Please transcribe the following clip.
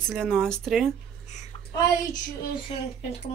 Noastre. Aici sunt pentru că.